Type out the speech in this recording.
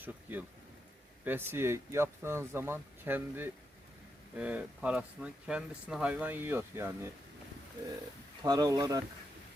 Yıl besiye yaptığın zaman kendi parasını kendisine hayvan yiyor yani para olarak.